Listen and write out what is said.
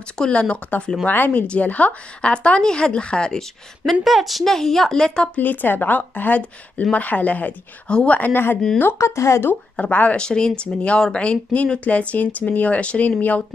كل نقطة في المعامل ديالها، أعطاني هاد الخارج. من بعد شنو هي l'étape اللي تابعه هاد المرحلة هادي؟ هو ان هاد النقط هادو 24، 48، 32، 28، 112.